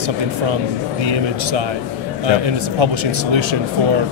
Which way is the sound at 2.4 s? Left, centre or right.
Right.